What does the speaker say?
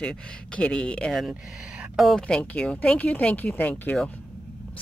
To Kitty, and oh, thank you. Thank you, thank you, thank you.